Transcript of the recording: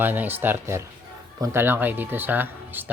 Ng starter. Punta lang kayo dito sa